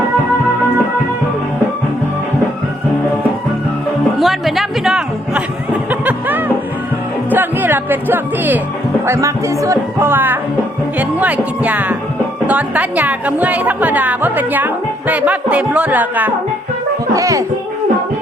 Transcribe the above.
ม่วนไปนำพี่น้อง ช่วงนี้ล่ะเป็นช่วงที่ข่อยมักที่สุด เพราะว่าเห็นงัวกินหญ้า ตอนตัดหญ้าก็เมื่อยธรรมดา บ่เป็นหยัง ได้มาเต็มรถแล้วกะโอเค